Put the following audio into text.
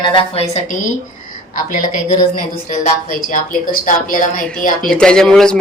दाखवायसाठी आपल्याला काही गरज नाही दुसऱ्याला दाखवायची. आपले कष्ट आपल्याला माहिती, आपले त्याच्यामुळेच.